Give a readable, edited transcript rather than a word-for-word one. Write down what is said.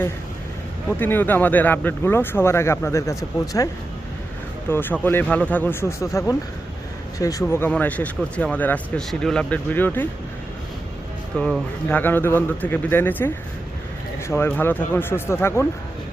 প্রতিনিয়ত আমাদের আপডেটগুলো সবার আগে আপনাদের কাছে পৌঁছায়। তো সকলেই ভালো থাকুন, সুস্থ থাকুন, সেই শুভকামনায় শেষ করছি আমাদের আজকের শিডিউল আপডেট ভিডিওটি। তো ঢাকা নদী বন্দর থেকে বিদায় নিচ্ছি। সবাই ভালো থাকুন, সুস্থ থাকুন।